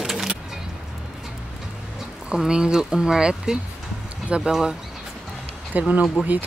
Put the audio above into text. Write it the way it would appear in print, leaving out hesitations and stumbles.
Comendo um wrap. Isabela terminou o burrito.